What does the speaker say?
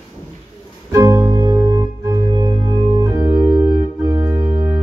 (no speech)